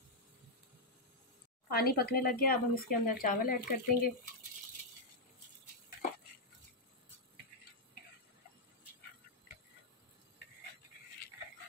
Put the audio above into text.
पानी पकने लग गया। अब हम इसके अंदर चावल ऐड कर देंगे।